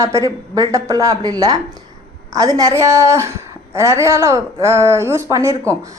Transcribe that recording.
பெரிய பில்டப்பெல்லாம் அப்படி இல்லை. அது நிறையாலாம் யூஸ் பண்ணியிருக்கோம்.